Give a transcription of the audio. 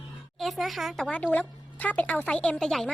S นะคะ แต่ว่าดูแล้วถ้าเป็นเอาไซส์ M จะใหญ่มาก